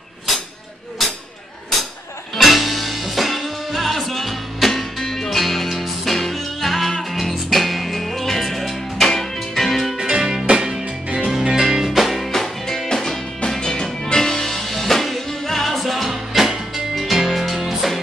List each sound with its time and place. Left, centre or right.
2.3 s music: centre
9.9 s music: centre
11.2 s music: centre
13.5 s music: centre